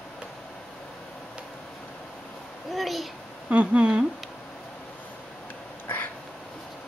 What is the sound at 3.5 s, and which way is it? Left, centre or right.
Speech, right.